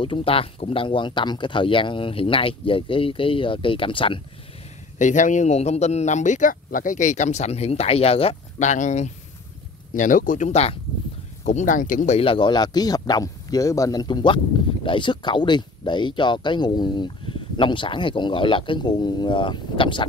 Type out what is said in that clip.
Của chúng ta cũng đang quan tâm cái thời gian hiện nay về cái cây cam sành. Thì theo như nguồn thông tin Nam biết á, là cái cây cam sành hiện tại giờ á, đang nhà nước của chúng ta cũng đang chuẩn bị là gọi là ký hợp đồng với bên anh Trung Quốc để xuất khẩu đi, để cho cái nguồn nông sản hay còn gọi là cái nguồn cam sành.